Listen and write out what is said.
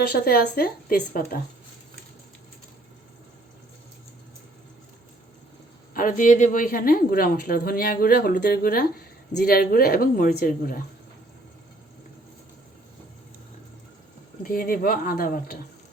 সাথে আছে তেজপাতা। আর দিয়ে দেবো এখানে গুঁড়া মশলা, ধনিয়া গুঁড়া, হলুদের গুঁড়া, জিরার গুঁড়া এবং মরিচের গুঁড়া। দিয়ে দেব আদা বাটা।